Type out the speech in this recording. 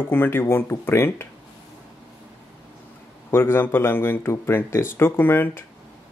Document you want to print. For example, I'm going to print this document.